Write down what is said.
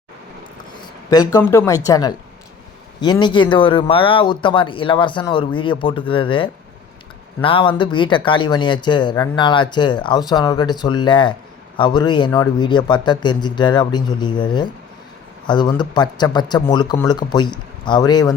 Welcome to my channel. இன்றைக்கி இந்த ஒரு மகா உத்தமர் இளவரசன் ஒரு வீடியோ போட்டுக்கிறாரு. நான் வந்து வீட்டை காலி பண்ணியாச்சு, 2 நாள் ஆச்சு, ஹவுஸ் ஓனர்கிட்ட சொல்ல, அவரு என்னோடய வீடியோ பார்த்தா தெரிஞ்சுக்கிட்டாரு அப்படின்னு சொல்லிக்கிறாரு. அது வந்து பச்சை பச்சை முழுக்க முழுக்க பொய். அவரே வந்து.